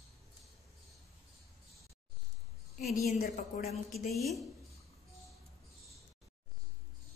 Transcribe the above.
એની અંદર પકોડા મૂકી દઈએ.